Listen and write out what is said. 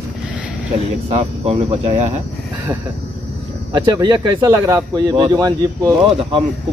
चलिए, एक सांप को हमने बचाया है। अच्छा भैया, कैसा लग रहा है आपको ये बेजुबान जीव को? बहुत हमको।